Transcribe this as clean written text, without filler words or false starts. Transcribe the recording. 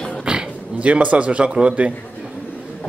Njyewe Masasu Jean Claude.